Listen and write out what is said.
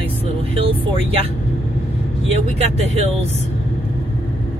Nice little hill for ya. Yeah, we got the hills.